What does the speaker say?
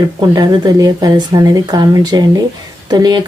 జరుపుకుంటారు తొలి ఏకాదశి అనేది కామెంట్ చేయండి. తొలి.